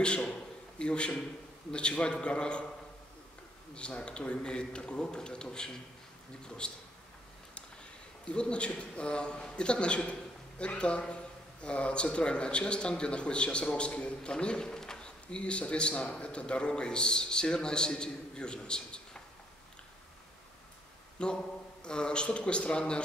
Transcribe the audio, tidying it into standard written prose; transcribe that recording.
Вышел, и, в общем, ночевать в горах, не знаю, кто имеет такой опыт, это, в общем, непросто. И вот, значит, итак, значит, это центральная часть, там, где находится сейчас Рокский тоннель, и, соответственно, это дорога из Северной Осетии в Южную Осетию. Но что такое странная